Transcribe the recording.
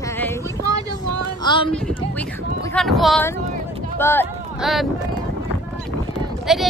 Okay. We kind of won. We kind of won, but they did.